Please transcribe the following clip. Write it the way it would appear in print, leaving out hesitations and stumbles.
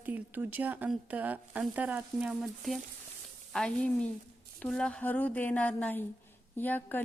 तुझ्या अंतरात्म्यामध्ये आहे मी तुला हरू देणार नाही. या.